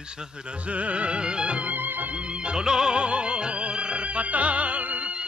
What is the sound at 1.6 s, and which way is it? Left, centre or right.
Music, right.